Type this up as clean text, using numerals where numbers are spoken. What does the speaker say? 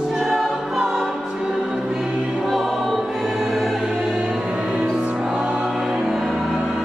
Shall come to thee, O Israel.